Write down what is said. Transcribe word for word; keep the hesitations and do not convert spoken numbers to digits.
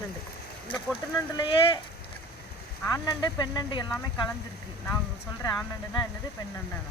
நண்டு. இந்த பொட்டு நண்டுலேயே ஆண் நண்டு பெண் நண்டு எல்லாமே கலந்துருக்கு. நான் உங்களுக்கு சொல்கிறேன், ஆண் நண்டுனா என்னது, பெண் நண்டுனா.